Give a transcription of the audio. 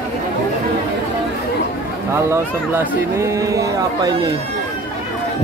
Kalau sebelah sini apa ini?